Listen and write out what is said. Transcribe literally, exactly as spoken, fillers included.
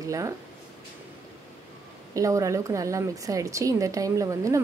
எல்லாம் ஓரளவுக்கு நல்லா மிக்ஸ் ஆகிடுச்சு. இந்த டைமில் வந்து நம்ம